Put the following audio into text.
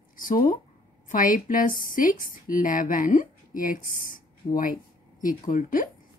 So 5 plus 6 11 xy equal to.